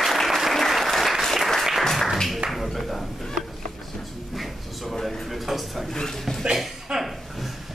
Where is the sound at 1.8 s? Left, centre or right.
Centre.